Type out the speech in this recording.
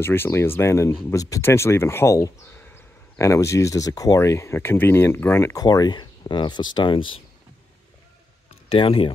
As recently as then, and was potentially even whole, and it was used as a quarry, a convenient granite quarry for stones down here.